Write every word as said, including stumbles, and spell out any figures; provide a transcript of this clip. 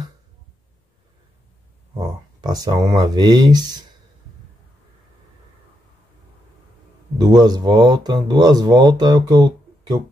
Ó, passa uma vez, duas voltas, duas voltas é o que eu, que eu